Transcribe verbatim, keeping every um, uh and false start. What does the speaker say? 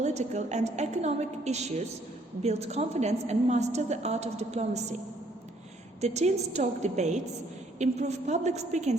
Political and economic issues, build confidence and master the art of diplomacy. The teens talk debates, improve public speaking.